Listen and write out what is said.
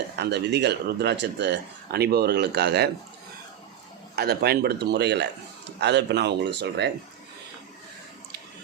அந்த விதிகள் ருத்ராட்சத்தை அணிபவர்களுக்காக அதை பயன்படுத்தும் முறைகளை அதை இப்போ நான் உங்களுக்கு சொல்கிறேன்.